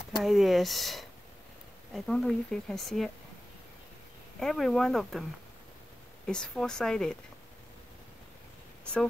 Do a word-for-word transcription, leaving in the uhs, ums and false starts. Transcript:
Like this. I don't know if you can see it. Every one of them is four-sided. So.